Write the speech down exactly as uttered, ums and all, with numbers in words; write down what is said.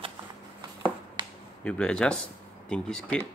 You boleh adjust tinggi sikit.